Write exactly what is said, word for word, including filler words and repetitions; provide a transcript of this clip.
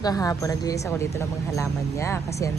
Kahapon, naglinis ako dito ng mga halaman niya kasi.